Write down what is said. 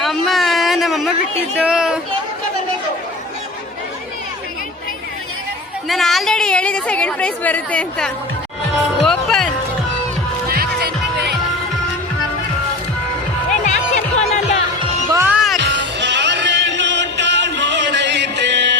ಅಮ್ಮ, ನಮ್ಮಮ್ಮ ಬಿಟ್ಟಿದ್ದು. ನಾನು ಆಲ್ರೆಡಿ ಹೇಳಿದೆ ಸೆಕೆಂಡ್ ಪ್ರೈಸ್ ಬರುತ್ತೆ ಅಂತ. ಓಪನ್. ಬಾಕ್ಸ್.